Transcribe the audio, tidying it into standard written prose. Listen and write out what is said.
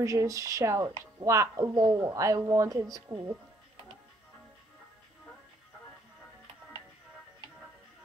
Shout, lol, I wanted school.